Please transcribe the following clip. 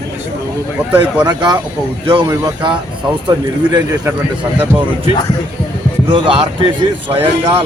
కొత్తవి కొనక, ఒక ఉద్యోగం ఇవ్వక సంస్థ నిర్వీర్యం చేసినటువంటి సందర్భం నుంచి ఈరోజు ఆర్టీసీ స్వయంగా.